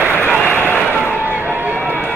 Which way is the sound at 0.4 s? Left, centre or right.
Left.